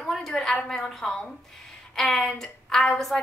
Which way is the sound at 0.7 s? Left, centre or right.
Centre.